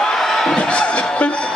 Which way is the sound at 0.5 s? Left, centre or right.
Left.